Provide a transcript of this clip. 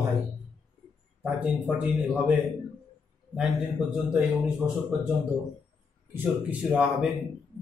হয়। 13, 14 এভাবে 19 পর্যন্ত, এই 19 বছর পর্যন্ত কিশোর কিশোররা আবেগ।